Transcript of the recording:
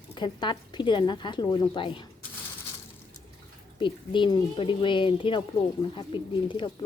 แคนตัสพี่เดือนนะคะโรยลงไป ปิดดินบริเวณที่เราปลูกนะคะ ปิดดินที่เราปลูก